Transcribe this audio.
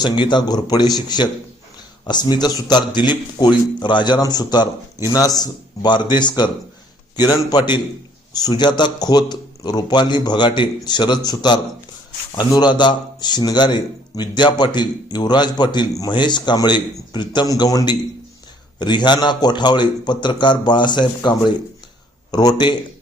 संगीता घोरपडे शिक्षक, अस्मिता सुतार, दिलीप कोळी, राजाराम सुतार, इनास बारदेसकर, किरण पाटील, सुजाता खोत, रुपाली भगाटे, शरद सुतार, अनुराधा शिनगारे, विद्या पाटील, युवराज पाटील, महेश कांबळे, प्रीतम गवंडी, रिहाना कोठावळे, पत्रकार बाळासाहेब कांबळे रोटे.